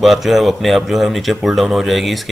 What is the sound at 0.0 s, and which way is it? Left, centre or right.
Speech, centre.